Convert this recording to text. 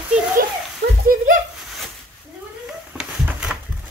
See the gift. Let's see the gift. What is it?